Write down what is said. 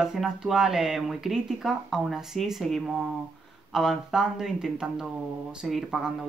La situación actual es muy crítica, aún así seguimos avanzando, intentando seguir pagando.